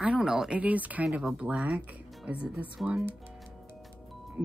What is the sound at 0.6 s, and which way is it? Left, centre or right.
A woman's voice, right.